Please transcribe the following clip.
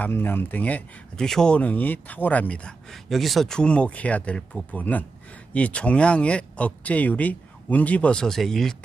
감염 등의 아주 효능이 탁월합니다. 여기서 주목해야 될 부분은 이 종양의 억제율이 운지버섯의